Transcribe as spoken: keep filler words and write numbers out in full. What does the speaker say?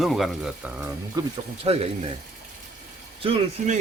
넘어가는 것 같다. 눈급이 조금 차이가 있네. 저거는 수명이.